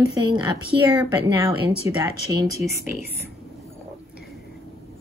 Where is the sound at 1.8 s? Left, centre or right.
Centre.